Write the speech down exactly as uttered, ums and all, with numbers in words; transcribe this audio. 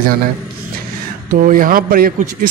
जाना है। तो यहाँ पर ये कुछ इस।